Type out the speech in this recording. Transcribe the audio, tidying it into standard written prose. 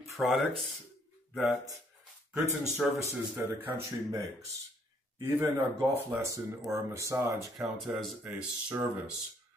Products that, goods and services that a country makes. Even a golf lesson or a massage counts as a service.